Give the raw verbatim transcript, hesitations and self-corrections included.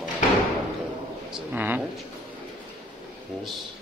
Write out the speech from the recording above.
ձևի մեջ։ Ես։